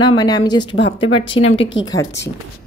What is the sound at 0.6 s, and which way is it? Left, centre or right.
Speech, left.